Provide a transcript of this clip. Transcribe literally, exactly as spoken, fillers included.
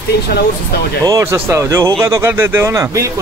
इंशाल्लाह और सस्ता हो जाए। और सस्ता हो, जो होगा तो कर देते हो ना। बिल्कुल।